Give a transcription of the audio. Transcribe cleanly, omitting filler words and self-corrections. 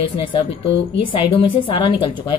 उसने सब, तो ये साइडों में से सारा निकल चुका है।